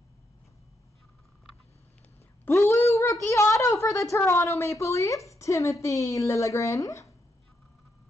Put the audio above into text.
Blue rookie auto for the Toronto Maple Leafs, Timothy Liljegren.